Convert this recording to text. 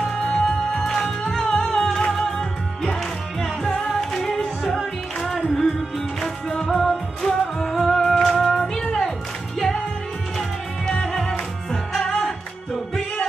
一緒に歩き出そう。みんなで Yeah, yeah, yeah。さあ扉。